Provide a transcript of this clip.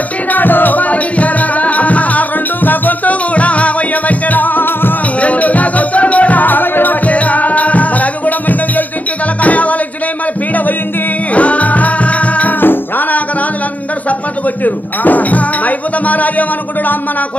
కొట్టినాడు. రెండుగా గొంతు కూడా కొయ్యబట్టరా. మరి అవి కూడా మండలి తెలిసి తలకాయ వాళ్ళు ఇచ్చినాయి. మరి పీడ పోయింది. రానాక రాజులందరూ సప్పట్లు కొట్టారు. మైపుత మహారాజు ఏమనుకుంటాడు, అమ్మ నా.